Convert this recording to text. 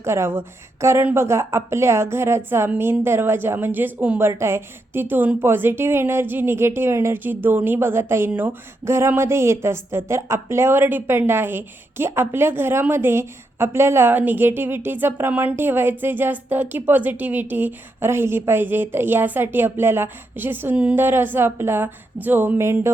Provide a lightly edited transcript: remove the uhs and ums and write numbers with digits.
करावं. कारण बघा, आपल्या घराचा मेन दरवाजा म्हणजेच उंबरठा आहे, तिथून positive energy, negative energy दोन्ही बघा ताईंनो घरामध्ये येत असतं. तर आपल्यावर डिपेंड आहे की आपल्या घरामध्ये आपल्याला निगेटिव्हिटीचं प्रमाण ठेवायचे जास्त की पॉझिटिव्हिटी राहिली पाहिजे. तर यासाठी आपल्याला अशी सुंदर असा आपला जो मेन.